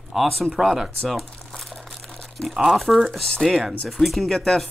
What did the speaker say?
Awesome product. So the offer stands. If we can get that